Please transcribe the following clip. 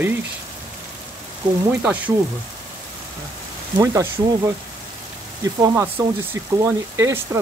Com muita chuva e formação de ciclone extra.